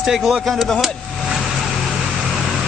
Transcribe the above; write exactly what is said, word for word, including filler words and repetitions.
Take a look under the hood.